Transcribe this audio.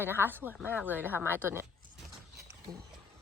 นะคะ สวยมากเลยนะคะ ไม้ตัวเนี้ย